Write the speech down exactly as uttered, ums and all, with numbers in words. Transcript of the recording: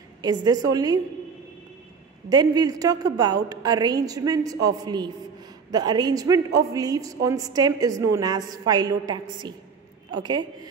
Is this only? Then we'll talk about arrangements of leaf. The arrangement of leaves on stem is known as phyllotaxy. Okay.